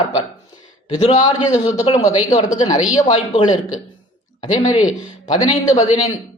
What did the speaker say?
இருப்பார். பிதுரார்ஜித சொத்துக்கள் உங்கள் கைக்கு வரத்துக்கு நிறைய வாய்ப்புகள் இருக்குது. அதே மாதிரி 15 15.